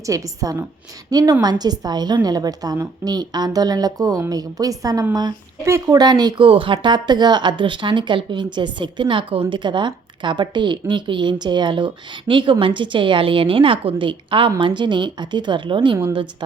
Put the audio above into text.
చేపిస్తాను. నిన్ను మంచి స్థాయిలో నిలబెడతాను. నీ ఆందోళనలకు మిగింపు ఇస్తానమ్మా. రేపే కూడా నీకు హఠాత్తుగా అదృష్టాన్ని కల్పించే శక్తి నాకు ఉంది కదా. కాబట్టి నీకు ఏం చేయాలో, నీకు మంచి చేయాలి అని నాకుంది. ఆ మంచిని అతి త్వరలో నీ ముందుంచుతాను.